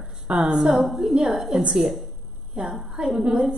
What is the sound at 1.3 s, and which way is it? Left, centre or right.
Speech, centre.